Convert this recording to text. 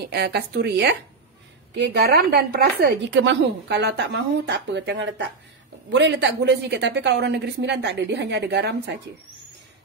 Kasturi ya. Okey, garam dan perasa jika mahu. Kalau tak mahu tak apa, jangan letak. Boleh letak gula sedikit, tapi kalau orang Negeri Sembilan tak ada, dia hanya ada garam saja.